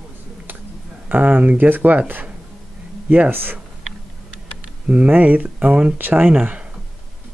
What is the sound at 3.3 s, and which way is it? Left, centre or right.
Speech, right.